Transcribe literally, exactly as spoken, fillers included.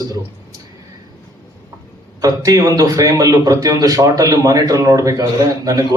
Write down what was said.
ಪ್ರತಿ ಒಂದು ಫ್ರೇಮಲ್ಲೂ, ಪ್ರತಿಯೊಂದು ಶಾಟಲ್ಲೂ ಮಾನಿಟರ್ ನೋಡಬೇಕಾದ್ರೆ ನನಗೆ.